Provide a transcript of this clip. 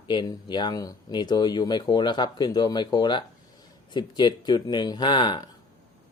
N ยังนี่ตัวอยู่ไมโครแล้วครับ ขึ้นตัวไมโครละ 17.15